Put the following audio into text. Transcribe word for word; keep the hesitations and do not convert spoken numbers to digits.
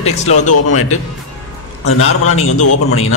டெக்ஸ்ட்டில் வந்து ஓப்பன் பண்ணிட்டு அது நார்மலாக நீங்கள் வந்து ஓப்பன் பண்ணீங்கன்னா.